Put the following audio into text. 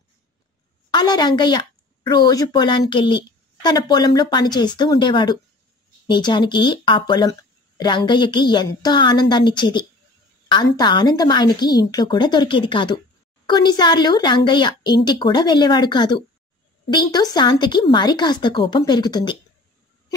అలా రంగయ్య రోజు పొలానికెళ్ళి తన పొలంలో పనిచేస్తూ ఉండేవాడు. నిజానికి ఆ పొలం రంగయ్యకి ఎంతో ఆనందాన్నిచ్చేది. అంత ఆనందం ఆయనకి ఇంట్లో కూడా దొరికేది కాదు. కొన్నిసార్లు రంగయ్య ఇంటికి కూడా వెళ్ళేవాడు కాదు. దీంతో శాంతికి మరి కాస్త కోపం పెరుగుతుంది.